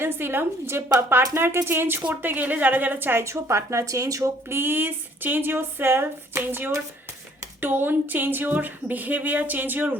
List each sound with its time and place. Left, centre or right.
0.0 s a woman's voice: right
2.0 s speech: right
3.2 s speech: right
4.4 s a woman's voice: right